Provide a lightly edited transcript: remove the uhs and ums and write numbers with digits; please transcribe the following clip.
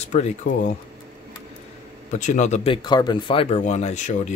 Pretty cool. But you know, the big carbon fiber one I showed you.